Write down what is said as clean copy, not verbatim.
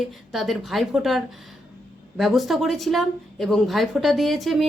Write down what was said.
তাদের ভাইফোঁটার ব্যবস্থা করেছিলাম এবং ভাইফোঁটা দিয়েছে মেয়ে।